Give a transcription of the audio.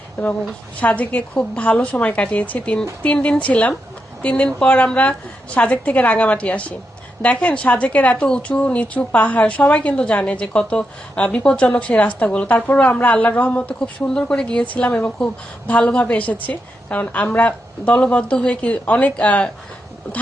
এবং সাজেকে খুব ভালো সময় কাটিয়েছি। 3 দিন ছিলাম। 3 দিন পর আমরা সাজেক থেকে রাঙামাটি আসি। দেখেন সাজেকের এত উঁচু নিচু পাহাড়, সবাই কিন্তু জানে যে কত বিপজ্জনক সেই রাস্তাগুলো। তারপরও আমরা আল্লাহর রহমতে খুব সুন্দর করে গিয়েছিলাম এবং খুব ভালোভাবে এসেছি, কারণ আমরা দলবদ্ধ হয়ে কি অনেক।